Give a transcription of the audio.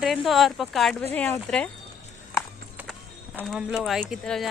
Train तो और पक्का 8 बजे यहाँ उतरे। अब हम लोग आई की तरफ।